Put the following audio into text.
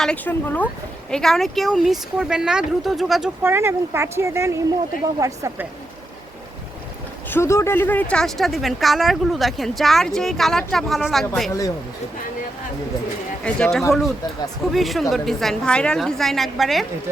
কালেকশনগুলো, এই কারণে কেউ মিস করবেন না, দ্রুত যোগাযোগ করেন এবং পাঠিয়ে দেন ইমো অথবা হোয়াটসঅ্যাপে। শুধু ডেলিভারি চার্জটা দিবেন। কালারগুলো দেখেন, যার যেই কালারটা ভালো লাগবে। পাঠালেই হবে শুধু। এই যে দেখেন। এই যে এটা হলুদ, খুবই সুন্দর design, viral design একবারে। এটা।